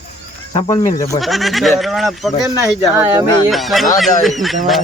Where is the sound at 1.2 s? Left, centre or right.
Centre.